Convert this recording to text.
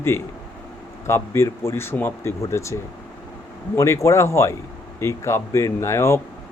কাব্যের পরিসমাপ্তি ঘটেছে। মনে করা হয় এই কাব্যের নায়ক।